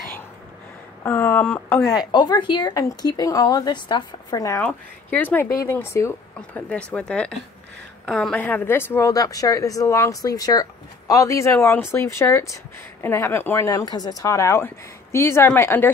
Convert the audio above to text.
Okay, over here, I'm keeping all of this stuff for now. Here's my bathing suit. I'll put this with it. I have this rolled up shirt. This is a long sleeve shirt. All these are long sleeve shirts, and I haven't worn them because it's hot out. These are my under